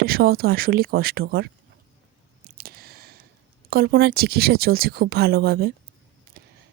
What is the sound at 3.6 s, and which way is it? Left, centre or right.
Speech, right.